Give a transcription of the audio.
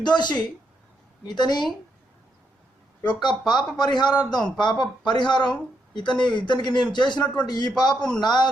నిర్దోషి, ఇతని యొక్క పాప పరిహారార్థం, పాప పరిహారం ఇతనికి నేను చేసినటువంటి ఈ పాపం నా